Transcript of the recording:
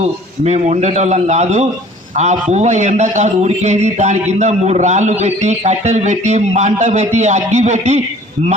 మేము ఉండేటోళ్ళం కాదు. ఆ బువ్వ ఎండ కాదు ఉడికేది, దాని కింద 3 రాళ్ళు పెట్టి, కట్టెలు పెట్టి, మంట పెట్టి, అగ్గి పెట్టి.